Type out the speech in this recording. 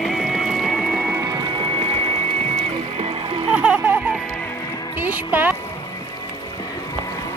Fish pa.